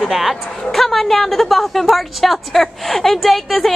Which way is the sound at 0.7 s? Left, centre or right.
Centre.